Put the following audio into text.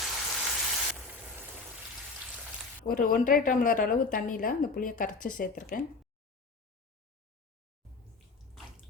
ஒரு 1.5 டம்ளர் அளவு தண்ணியில் அந்த புளியை கரைச்சி சேர்த்துருக்கேன்.